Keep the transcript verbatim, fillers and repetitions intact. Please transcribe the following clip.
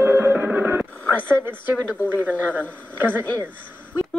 I said it's stupid to believe in heaven, because it is.